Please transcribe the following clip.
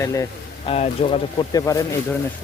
চাইলে যোগাযোগ করতে পারেন এই ধরনের।